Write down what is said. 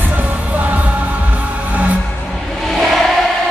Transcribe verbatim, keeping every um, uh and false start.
So far.